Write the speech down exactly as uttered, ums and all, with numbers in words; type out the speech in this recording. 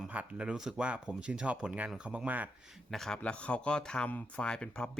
มผัสและรู้สึกว่าผมชื่นชอบผลงานของเขามากๆนะครับ แล้วเขาก็ทำไฟล์เป็น Public.